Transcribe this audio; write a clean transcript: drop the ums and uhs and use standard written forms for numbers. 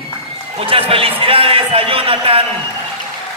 Muchas felicidades a Jonathan.